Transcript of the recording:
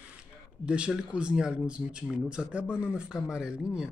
Deixa ele cozinhar ali uns 20 minutos, até a banana ficar amarelinha.